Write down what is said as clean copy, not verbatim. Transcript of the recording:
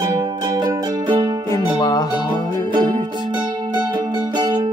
In my heart.